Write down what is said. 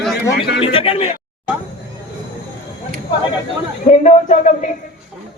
హిందూ ఉత్సవ కమిటీ.